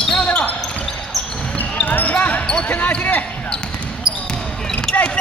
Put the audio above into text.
0-0。2番、オッケー、ナイスリー。いったいった。